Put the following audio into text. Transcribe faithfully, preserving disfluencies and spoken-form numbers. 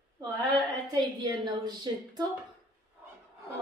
وها اتاي ديالنا وجدتو.